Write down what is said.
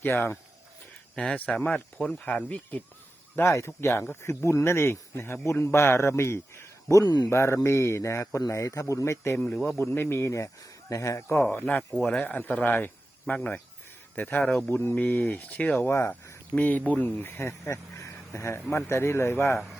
อย่าง นะฮะสามารถพ้นผ่านวิกฤตได้ทุกอย่างก็คือบุญนั่นเองนะฮะบุญบารมี บุญบารมีนะฮะคนไหนถ้าบุญไม่เต็มหรือว่าบุญไม่มีเนี่ยนะฮะก็น่ากลัวและอันตรายมากหน่อย แต่ถ้าเราบุญมีเชื่อว่ามีบุญ นะฮะมั่นใจได้เลยว่า